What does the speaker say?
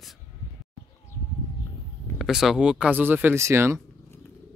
Pessoal, Rua Cazuza Feliciano.